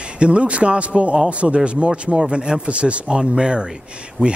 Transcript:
In Luke's Gospel also, there's much more of an emphasis on Mary. We